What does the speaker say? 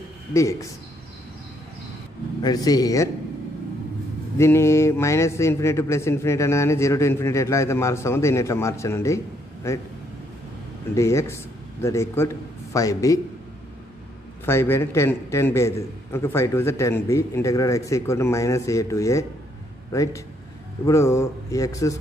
Dx. Right, see here, దీన్ని minus infinite plus infinite అనేదాన్ని zero to infinite ఎట్లా అయితే మారుస్తామో దీన్ని ఎట్లా మార్చానండి. Right, dx that equal 5b, 5b అంటే 10 b అవుతుంది. Okay, 5 2 10 b integral x equal to minus a to a. Right, ఇప్పుడు X.